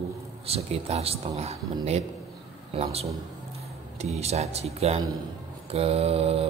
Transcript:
Sekitar setengah menit langsung disajikan ke.